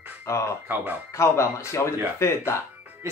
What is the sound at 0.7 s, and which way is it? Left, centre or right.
Speech, right.